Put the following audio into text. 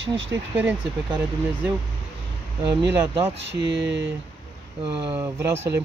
Și niște experiențe pe care Dumnezeu mi le-a dat și vreau să le